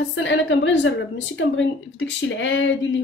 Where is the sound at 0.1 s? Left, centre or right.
Left.